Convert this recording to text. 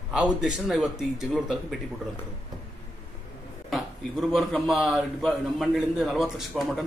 ಆ ಉದ್ದೇಶದಿಂದ ಇವತ್ತು ಈ ಜಗಳೂರು ತಾಲೂಕು ಭೇಟಿ ಕೊಟ್ಟಿರುವಂಥದ್ದು. ಈ ಗುರುಭವನಕ್ಕೆ ನಮ್ಮ ಮಂಡಳಿಯಿಂದ 40 ಲಕ್ಷ ರೂಪಾಯಿ.